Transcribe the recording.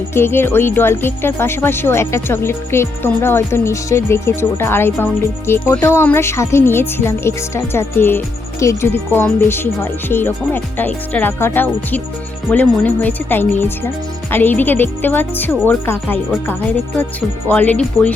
কেকের ওই ডল কেকটার পাশাপাশিও একটা চকলেট কেক তোমরা হয়তো নিশ্চয়ই দেখেছো, ওটা 2.5 পাউন্ডের কেক, ওটাও আমরা সাথে নিয়েছিলাম এক্সট্রা, যাতে কেক যদি কম বেশি হয় সেই রকম একটা এক্সট্রা রাখাটা উচিত বলে মনে হয়েছে, তাই নিয়েছিলাম। আর এইদিকে দেখতে পাচ্ছ ওর কাকাই দেখতে পাচ্ছ অলরেডি।